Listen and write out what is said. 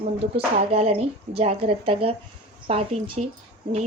ముందుకు సాగాలని జాగ్రత్తగా పాటించి నీ.